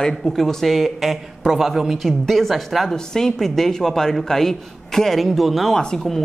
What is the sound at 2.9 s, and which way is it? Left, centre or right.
Speech, centre.